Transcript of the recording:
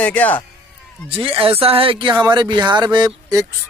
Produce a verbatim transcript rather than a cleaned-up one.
हैं क्या? जी ऐसा है कि हमारे बिहार में एक।